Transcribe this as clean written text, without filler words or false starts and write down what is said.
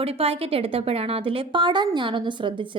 പൊടി പാക്കറ്റ് എടുത്തപ്പോഴാണ് അതിലെ പടം ഞാനൊന്ന് ശ്രദ്ധിച്ചത്.